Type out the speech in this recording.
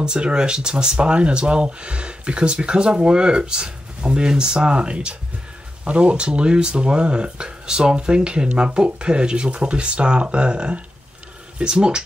Consideration to my spine as well, because I've worked on the inside, I don't want to lose the work. So I'm thinking my book pages will probably start there. It's much